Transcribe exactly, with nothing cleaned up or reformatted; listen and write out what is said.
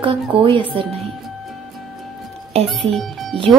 का कोई असर नहीं। ऐसी योग।